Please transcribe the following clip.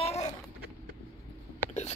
It's